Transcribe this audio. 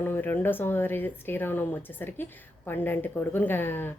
రెండో సంవత్సరం శ్రీరామనవమి వచ్చేసరికి పండంటి కొడుకుని.